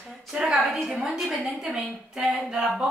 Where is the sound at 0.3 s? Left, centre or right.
Centre.